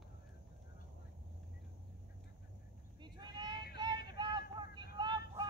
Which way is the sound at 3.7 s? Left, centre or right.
Centre.